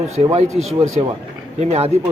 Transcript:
सेवा हीच ईश्वर सेवा हे मी आधीपासून.